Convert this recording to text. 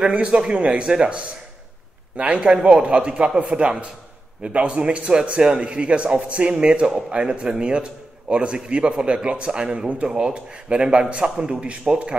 Trainierst doch, Junge, ich seh das. Nein, kein Wort, halt die Klappe, verdammt. Mir brauchst du nichts zu erzählen, ich rieche es auf 10 Meter, ob einer trainiert oder sich lieber von der Glotze einen runterholt, wenn ihm beim Zappen durch die Sportkleidung.